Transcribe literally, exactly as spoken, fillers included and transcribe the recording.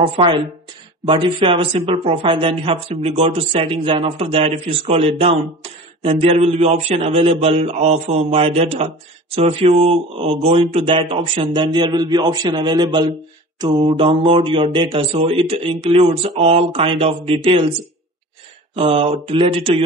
Profile. But if you have a simple profile, then you have to simply go to settings, and after that if you scroll it down, then there will be option available of uh, my data. So if you uh, go into that option, then there will be option available to download your data. So it includes all kind of details uh, related to your.